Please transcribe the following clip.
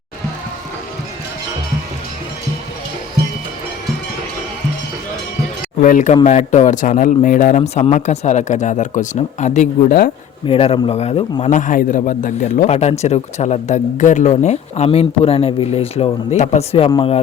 Welcome back to our channel. Medaram Sammakka Sarakka జాతరకు వచ్చినాం. అది కూడా మేడారంలో కాదు, మన హైదరాబాద్ దగ్గరలో పటాన్ చెరువుకు చాలా దగ్గరలోనే అమీన్పూర్ అనే విలేజ్ లో ఉంది. తపస్వి అమ్మగారు.